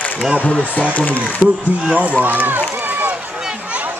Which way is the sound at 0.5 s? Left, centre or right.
Left.